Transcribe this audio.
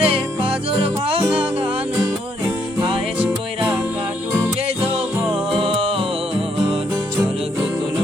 পাজর ভাঙা গান ধরে, আয়েশ কইরা কাটুক এই যৌবন। চলো।